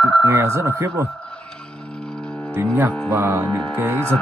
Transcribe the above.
Nghe rất là khiếp luôn. Tiếng nhạc và những cái giật.